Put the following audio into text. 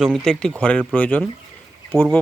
জমিতে একটি ঘরের প্রয়োজন। পূর্ব।